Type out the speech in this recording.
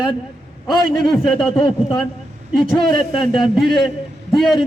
Aynı müfredatı okutan iki öğretmenden biri diğerine.